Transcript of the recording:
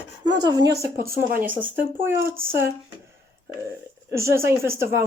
No to wniosek, podsumowanie jest następujące, że zainwestowałam.